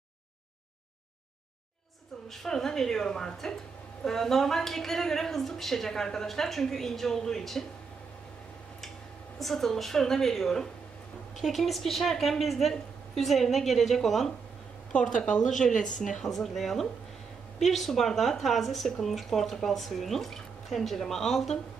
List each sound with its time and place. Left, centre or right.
2.4 s a woman's voice: centre
9.4 s a woman's voice: centre
15.0 s a woman's voice: centre
16.2 s a woman's voice: centre